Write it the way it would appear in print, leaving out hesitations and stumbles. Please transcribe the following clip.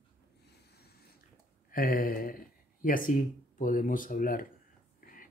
Y así podemos hablar.